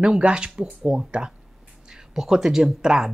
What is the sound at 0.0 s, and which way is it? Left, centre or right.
Speech, centre.